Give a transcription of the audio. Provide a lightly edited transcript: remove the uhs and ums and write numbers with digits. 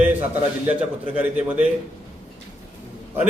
सातारा जिल्ह्याच्या पत्रकारितेमध्ये.